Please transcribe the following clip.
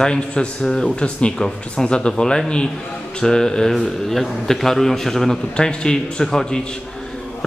Zajęć przez uczestników? Czy są zadowoleni? Czy jak deklarują się, że będą tu częściej przychodzić?